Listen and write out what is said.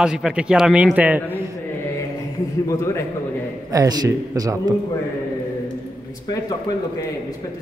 Perché chiaramente il motore è quello che è. Eh sì, esatto. Comunque rispetto a quello che è, rispetto